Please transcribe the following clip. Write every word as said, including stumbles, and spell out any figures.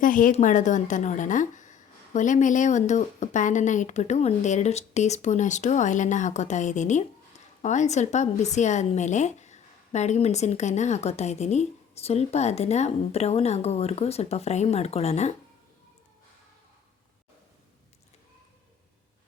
ಈಗ ಹೇಗೆ ಮಾಡೋದು ಅಂತ ನೋಡೋಣ. ಒಲೆ ಮೇಲೆ ಒಂದು ಪ್ಯಾನನ್ನು ಇಟ್ಬಿಟ್ಟು ಒಂದು ಎರಡು ಟೀ ಸ್ಪೂನಷ್ಟು ಆಯಿಲನ್ನು ಹಾಕೋತಾ ಇದ್ದೀನಿ. ಆಯಿಲ್ ಸ್ವಲ್ಪ ಬಿಸಿ ಆದಮೇಲೆ ಬ್ಯಾಡಗಿ ಮೆಣಸಿನ್ಕಾಯಿನ ಹಾಕೋತಾ ಇದ್ದೀನಿ. ಸ್ವಲ್ಪ ಅದನ್ನು ಬ್ರೌನ್ ಆಗೋವರೆಗೂ ಸ್ವಲ್ಪ ಫ್ರೈ ಮಾಡ್ಕೊಳ್ಳೋಣ.